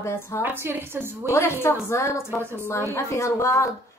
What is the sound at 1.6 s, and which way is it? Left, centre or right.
A woman's voice, left.